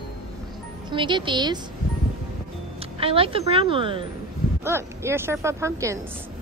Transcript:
Can we get these? I like the brown one. Look, your Sherpa pumpkins.